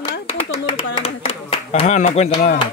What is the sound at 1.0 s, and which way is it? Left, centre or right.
Clapping, left.